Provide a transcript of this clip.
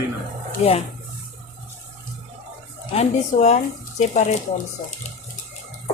Yeah. And this one, separate also.